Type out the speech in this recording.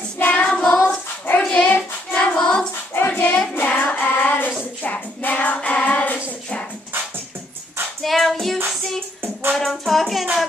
Now mult or div, now mult or div, now add or subtract, now add or subtract. Now you see what I'm talking about.